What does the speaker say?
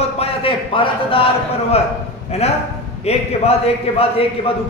पाए जाते हैं? परतदार पर्वत, है ना। एक के बाद एक के बाद एक के बाद।